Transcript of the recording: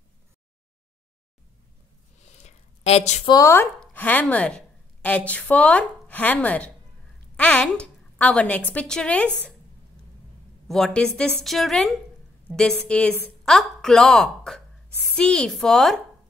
H for hammer. H for hammer. And our next picture is, what is this, children? This is a clock. C for